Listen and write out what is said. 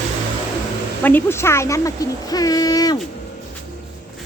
วันนี้ผู้ชายนั้นมากินข้าว